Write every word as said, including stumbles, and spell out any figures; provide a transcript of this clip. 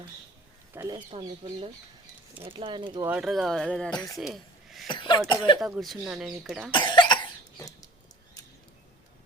తలేస్తుంది full. ఎట్లా నీకు water కావాలి కదా అనేసి వాటర్ పెడతా కూర్చున్నాను నేను ఇక్కడ.